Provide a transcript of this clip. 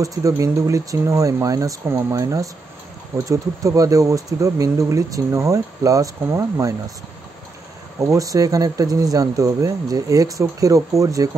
অবস্থিত বিন্দুগুলির চিহ্ন হয় মাইনাস কমা মাইনাস ও চতুর্থ পাদে অবস্থিত বিন্দুগুলির চিহ্ন হয় প্লাস কমা মাইনাস। অবশ্যই এখানে একটা জিনিস জানতে হবে যে এক্স অক্ষের ওপর যে